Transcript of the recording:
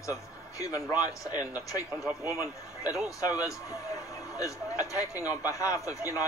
Of human rights and the treatment of women, but also is attacking on behalf of United.